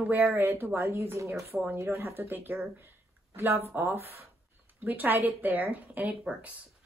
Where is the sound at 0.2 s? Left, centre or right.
Right.